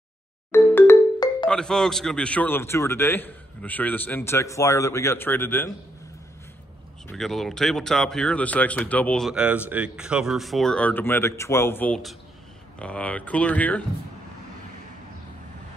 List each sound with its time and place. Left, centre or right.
0.5 s music: centre
1.5 s a man's voice: centre
7.1 s speech: centre